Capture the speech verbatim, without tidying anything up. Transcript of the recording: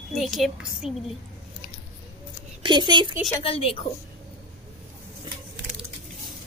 देखिए पुस्सी बिल्ली, फिर से इसकी शक्ल देखो।